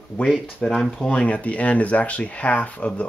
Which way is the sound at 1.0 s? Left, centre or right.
Left.